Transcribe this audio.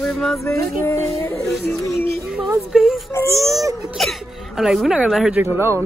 We're in Mom's basement. Mom's basement. I'm like, we're not going to let her drink alone.